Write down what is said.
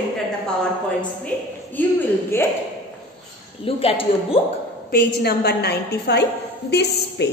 Enter the PowerPoint screen, you will get, look at your book, page number 95, this page.